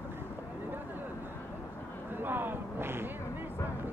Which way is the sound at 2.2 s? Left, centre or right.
Right.